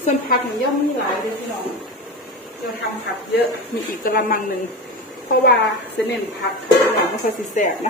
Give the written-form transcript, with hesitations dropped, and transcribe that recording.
ส่วนผักนี่ย่อมมีหลายเลยพี่น้อง เราทำผักเยอะ มีอีกกะละมังหนึ่ง เพราะว่าจะเน้นผักค่ะพี่น้อง มันค่อยสิแซ่บนะ